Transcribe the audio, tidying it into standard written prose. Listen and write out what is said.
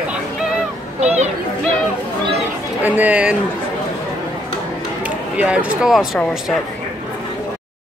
And then, yeah, just a lot of Star Wars stuff.